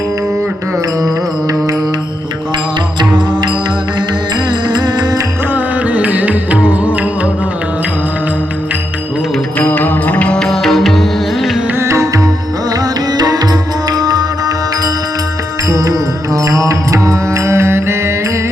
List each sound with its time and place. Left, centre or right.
1.0 s music: right
4.4 s music: right
5.5 s music: right
9.6 s music: left
10.5 s music: centre
11.8 s music: right
12.7 s music: right
15.7 s music: right